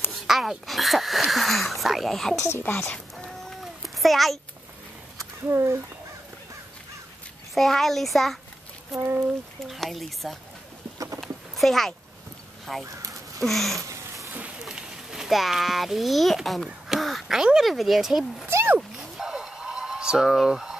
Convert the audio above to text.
All right, so, sorry I had to do that. Say hi. Say hi, Lisa. Hi, Lisa. Say hi. Hi. Daddy, and I'm going to videotape Duke. So.